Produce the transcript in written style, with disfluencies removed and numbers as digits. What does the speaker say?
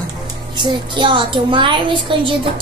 Isso aqui, ó, tem uma arma escondida aqui.